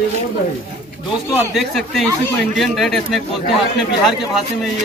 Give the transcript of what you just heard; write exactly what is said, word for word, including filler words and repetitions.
दोस्तों आप देख सकते हैं, इसी को Indian red snake बोलते हैं। अपने बिहार के भाषा में।